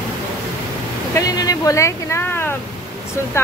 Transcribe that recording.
कल इन्होंने बोला है कि ना सुल्तान।